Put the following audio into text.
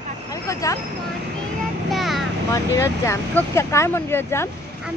আমি ক'ত যাম? মন্দিৰত যাম। কাৰ মন্দিৰত যাম?